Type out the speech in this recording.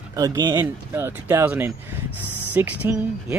Again, 2016.